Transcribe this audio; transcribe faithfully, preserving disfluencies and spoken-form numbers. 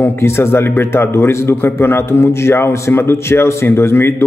Conquistas da Libertadores e do Campeonato Mundial em cima do Chelsea em dois mil e dois.